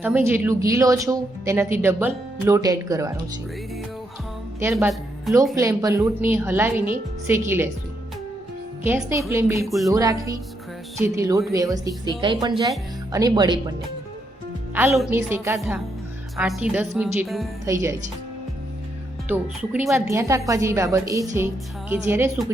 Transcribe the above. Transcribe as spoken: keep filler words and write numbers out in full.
તમે જેટલું ઘી લો છો તેનાથી ડબલ લોટ એડ કરવાનો છે. ત્યારબાદ લો ફ્લેમ પર લોટને હલાવીને શેકી લેશું. ગેસની ફ્લેમ બિલકુલ લો રાખવી, જેથી લોટ વ્યવસ્થિત શેકાઈ પણ જાય અને બળે પણ નહીં. આ લોટને શેકાતા આઠથી દસ મિનિટ જેટલું થઈ જાય છે. તો સુખડીમાં ધ્યાન રાખવા જેવી બાબત એ છે કે જ્યારે સુખડી